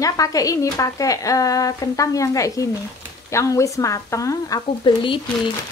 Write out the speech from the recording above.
Pakai ini, pakai kentang yang kayak gini, yang wis mateng. Aku beli di